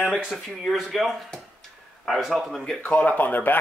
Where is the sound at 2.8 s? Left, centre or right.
Left.